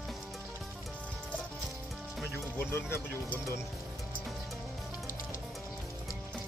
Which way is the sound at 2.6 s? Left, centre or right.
Left.